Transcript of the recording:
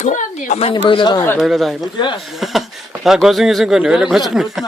Aman böyle daha iyi, böyle daha iyi. Bak. Ha gözün yüzün görünüyor, öyle gözükmüyor.